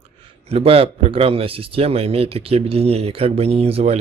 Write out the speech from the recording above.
Любая программная система имеет такие объединения, как бы они ни назывались.